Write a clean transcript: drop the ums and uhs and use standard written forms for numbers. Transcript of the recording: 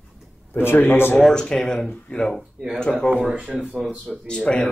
But you're using The Moors came in and, you know, took You had that over Moorish influence with the Spain.